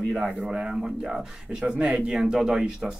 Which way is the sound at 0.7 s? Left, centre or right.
Centre.